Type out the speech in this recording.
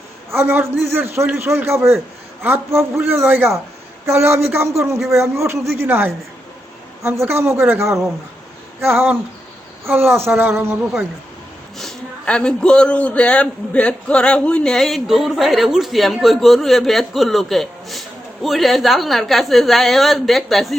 আমার নিজের শরীর শরীর কাঁপে, হাত পা ফুলে জায়গা, তাহলে আমি কাম করবো কি ভাই? আমি ওষুধই কিনা হয় না, আমি তো কামও করে খাওয়ার হব না। এখন আল্লাহ ছাড়া আর আমার উপায় নেই। আমি গরু রে ভেদ করা হই নাই, দৌড় বাইরে উঠছি। আমি কই গরু এ ভেদ করলো কে? উঠে জানলার কাছে যায়, এবার দেখতাছি।